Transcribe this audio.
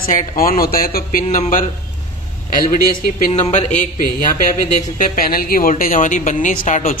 Set on होता है तो pin number LVDS की पिन नंबर 1 पे यहाँ पे आप ये देख सकते हैं पैनल की वोल्टेज हमारी बननी स्टार्ट हो।